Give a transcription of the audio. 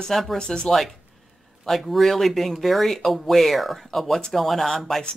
This Empress is like really being very aware of what's going on by